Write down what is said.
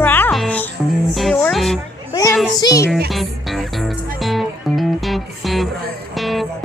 Giraffes, viewers. Fancy.